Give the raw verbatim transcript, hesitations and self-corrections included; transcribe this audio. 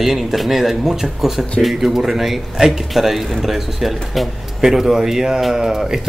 Ahí en internet hay muchas cosas que, que ocurren ahí, hay que estar ahí en redes sociales. Claro. Pero todavía esto